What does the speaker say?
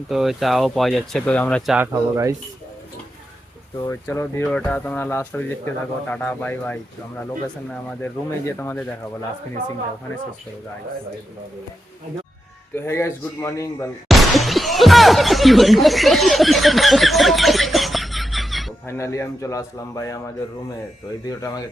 তো চাও পাওয়া যাচ্ছে, তো আমরা চা খাবো গাইস। তো চলো ভিডিওটা তোমরা লাস্ট অবধি দেখতে থাকো, tata bye bye. তো আমরা লোকেশন আমাদের রুমে গিয়ে তোমাদের দেখাবো, লাস্ট ফিনিশিংটা ওখানে শেষ করবো গাইস। তো hey guys, good morning. তো ফাইনালি আমি চলে আসলাম ভাই আমাদের রুমে। তো এই ভিডিওটা আমাকে।